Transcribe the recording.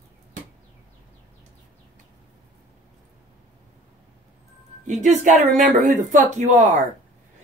You just got to remember who the fuck you are.